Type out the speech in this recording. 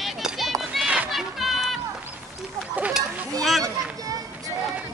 Búinn.